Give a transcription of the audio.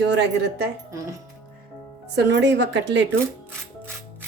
ಜೋರಾಗಿರುತ್ತೆ. So ನೋಡಿ, ಇವಾಗ cutlet.